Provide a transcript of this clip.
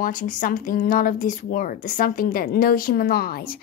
Watching something not of this world, something that no human eyes.